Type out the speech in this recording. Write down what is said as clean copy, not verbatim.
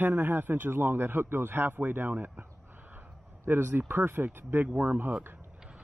10.5 inches long. That hook goes halfway down it. It is the perfect big worm hook.